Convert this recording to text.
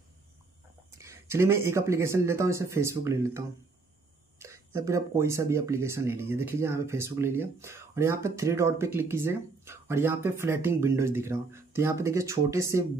चलिए मैं एक एप्लीकेशन लेता हूँ, इसे फेसबुक ले लेता हूँ, या फिर आप कोई सा भी एप्लीकेशन ले लीजिए। देख लीजिए यहाँ पे फेसबुक ले लिया और यहाँ पे 3 डॉट पे क्लिक कीजिएगा और यहाँ पे फ्लैटिंग विंडोज दिख रहा हो। तो यहाँ पे देखिए छोटे से